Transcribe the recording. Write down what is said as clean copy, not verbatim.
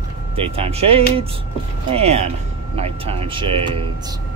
Daytime shades and nighttime shades.